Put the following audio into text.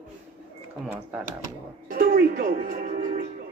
Come on, stop that, boy. Rico.